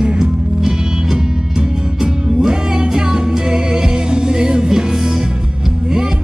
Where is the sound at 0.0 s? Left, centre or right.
Right.